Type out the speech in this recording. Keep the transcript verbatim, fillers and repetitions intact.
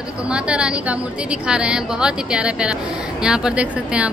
को माता रानी का मूर्ति दिखा रहे हैं, बहुत ही प्यारा प्यारा। यहाँ पर देख सकते हैं आप।